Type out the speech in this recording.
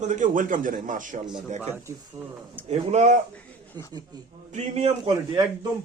আপনাদেরকে welcome জানাই। মাশাআল্লাহ, দেখেন এগুলা প্রিমিয়াম কোয়ালিটি, একদম।